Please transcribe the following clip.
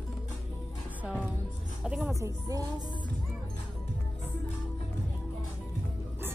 So I think I'm gonna take this.